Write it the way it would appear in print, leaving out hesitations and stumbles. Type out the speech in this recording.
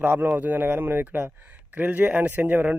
Problem అవుతుంది అనగానే మనం ఇక్కడ క్రిల్జీ అండ్ సెంజం రెండు.